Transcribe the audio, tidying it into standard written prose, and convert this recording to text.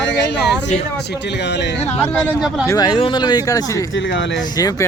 సిటీలు కావాలి. నువ్వు 500 వెయ్యి కాడ. సిటీలు కావాలి. ఏం?